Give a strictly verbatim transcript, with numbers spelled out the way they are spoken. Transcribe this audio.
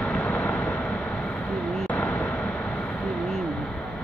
What do you mean? What do you mean?